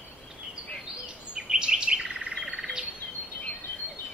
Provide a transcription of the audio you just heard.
(no speech)